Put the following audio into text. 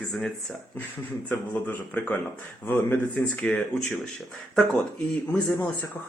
Заняття. Це було дуже прикольно в медицинське училище. Так от, і ми займалися коханням.